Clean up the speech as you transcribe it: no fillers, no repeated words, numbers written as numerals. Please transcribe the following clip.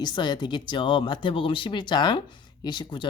있어야 되겠죠. 마태복음 11장 29절.